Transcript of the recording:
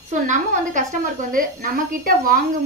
So நம்ம வந்து கஸ்டமருக்கு வந்து நம்ம கிட்ட வாங்கும்.